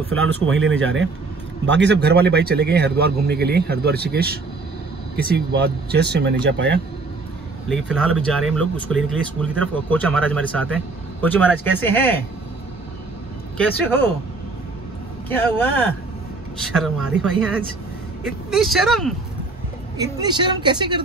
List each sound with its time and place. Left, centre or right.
0.5 s speech: right
7.7 s speech: centre
13.6 s speech: centre
15.2 s speech: centre
20.0 s speech: centre